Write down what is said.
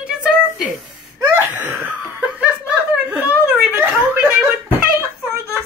He deserved it. His mother and father even told me they would pay for the